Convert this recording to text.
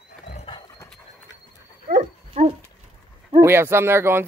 We have some that are going